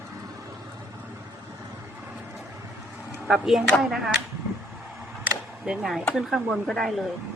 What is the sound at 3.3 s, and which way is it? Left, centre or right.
Speech, centre.